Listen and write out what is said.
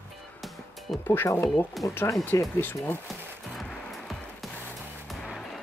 We'll push our luck. We'll try and take this one.